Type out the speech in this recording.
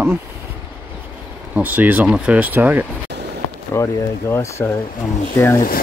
I'll see you on the first target. Rightio guys, so I'm down here at the